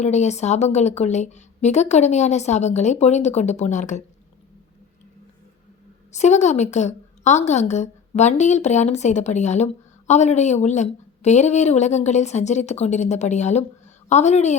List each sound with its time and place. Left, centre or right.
0.0 s speech: left
6.1 s speech: left